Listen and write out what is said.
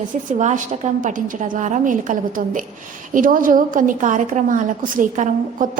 శివాష్టకం పఠించడం ద్వారా మేలు కలుగుతుంది. ఈరోజు కొన్ని కార్యక్రమాలకు శ్రీకారం, కొత్త